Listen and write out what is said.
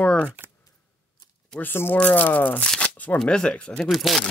Where's some more mythics? I think we pulled